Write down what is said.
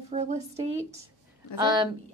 Real estate.